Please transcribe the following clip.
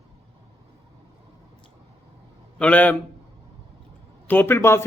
നമ്മളെ തോപ്പിൽ ഭാസി.